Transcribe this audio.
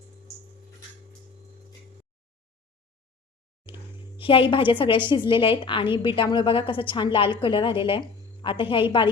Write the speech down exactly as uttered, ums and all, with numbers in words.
ह्याही भाज्या सगळ्या शिजलेल्या आहेत आणि बीटामुळे बघा कसा छान लाल कलर आलेला आहे. आता ह्याही बारीक.